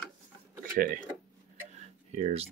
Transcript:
Okay, here's